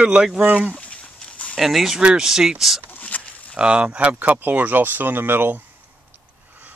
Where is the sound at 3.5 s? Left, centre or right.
Right.